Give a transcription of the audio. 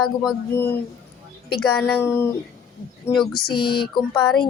Bago magpiga ng niyog si kumpare.